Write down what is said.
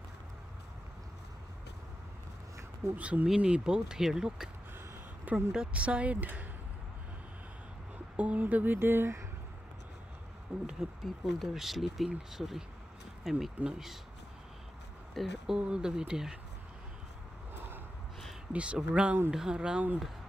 Oh, so many boat here. Look, from that side all the way there. Oh, there are people there sleeping. Sorry, I make noise. They're all the way there. This round, around.